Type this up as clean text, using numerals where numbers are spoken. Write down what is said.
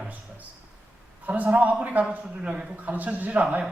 할 수가 있어요. 다른 사람 아무리 가르쳐 주려고 해도 가르쳐 주질 않아요.